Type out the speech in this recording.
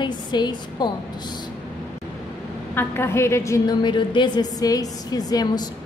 6 pontos. A carreira de número 16, fizemos